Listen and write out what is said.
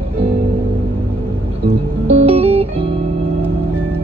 (no speech)